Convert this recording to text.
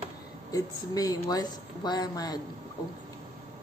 It's me. Why am I? Oh.